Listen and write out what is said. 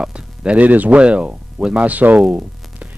That it is well with my soul.